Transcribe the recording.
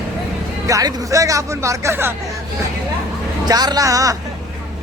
गाडीत घुसूया का आपण बारका? 4ला. हा.